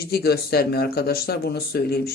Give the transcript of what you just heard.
Ciddi göstermiyor arkadaşlar. Bunu söyleyeyim.